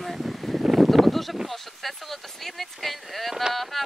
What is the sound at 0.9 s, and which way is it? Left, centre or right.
Speech, centre.